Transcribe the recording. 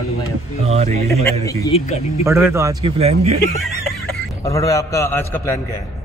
हाँ रे, यही गाड़ी थी। फट भाई, तो आज की प्लान क्या है? और फट भाई, आपका आज का प्लान क्या है?